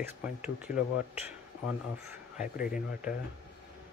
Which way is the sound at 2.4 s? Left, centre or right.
Left.